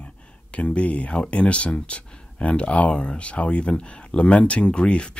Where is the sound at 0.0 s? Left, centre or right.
Left.